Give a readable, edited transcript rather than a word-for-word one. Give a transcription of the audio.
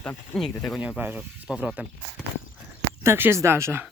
Nigdy tego nie obejrzą z powrotem. Tak się zdarza.